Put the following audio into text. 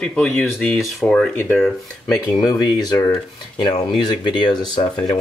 People use these for either making movies or, you know, music videos and stuff, and they don't